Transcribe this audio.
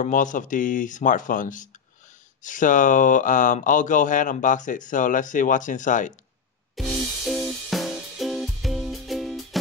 Most of the smartphones. So I'll go ahead and unbox it. So let's see what's inside.